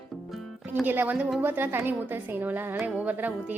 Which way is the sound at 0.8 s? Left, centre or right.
Right.